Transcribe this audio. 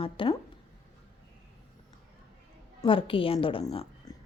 മാത്രം വർക്ക് ചെയ്യാൻ തുടങ്ങുക.